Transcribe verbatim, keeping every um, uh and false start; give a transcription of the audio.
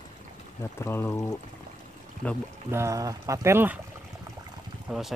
Nggak terlalu, udah, udah paten lah. Kalau saya.